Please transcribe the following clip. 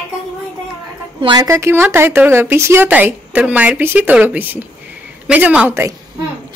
মায়ের কাকিমা তাই, তোর পিসিও তাই, তোর মায়ের পিসি তোরও পিসি, মেজো মাও তাই।